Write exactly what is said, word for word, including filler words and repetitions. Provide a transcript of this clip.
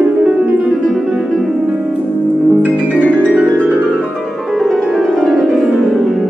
(no speech)